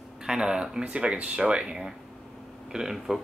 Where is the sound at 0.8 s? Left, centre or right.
Right.